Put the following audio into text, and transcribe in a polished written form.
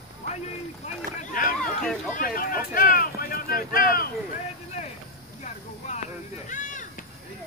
Why you got Okay. Down? Why y'all not down? You gotta go wider than that.